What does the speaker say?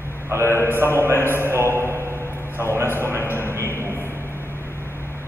Ale samo męstwo męczenników.